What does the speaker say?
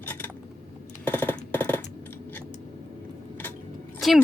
Team.